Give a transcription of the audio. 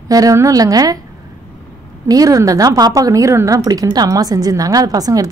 வேறு ஒன்றும் இல்லைங்க, நீர் உருண்டை தான். பாப்பாவுக்கு நீர் உருண்டை தான் பிடிக்குன்ட்டு அம்மா செஞ்சுருந்தாங்க. அது பசங்க எடுத்து.